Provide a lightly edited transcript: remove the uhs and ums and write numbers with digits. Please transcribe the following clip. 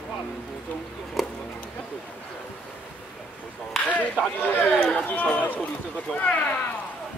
国中右手打击出去，由击手来处理这个球。